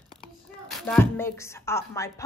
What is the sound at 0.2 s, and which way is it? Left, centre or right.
A woman's voice, centre.